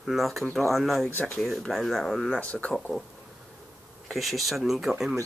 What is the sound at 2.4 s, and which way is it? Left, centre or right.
Speech, centre.